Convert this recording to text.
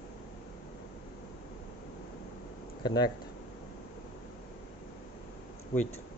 Connect. Wait.